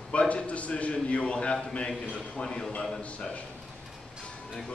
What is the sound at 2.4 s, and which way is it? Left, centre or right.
Speech, centre.